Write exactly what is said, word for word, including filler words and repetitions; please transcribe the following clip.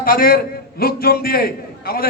তাদের লোকজন দিয়ে আমাদের।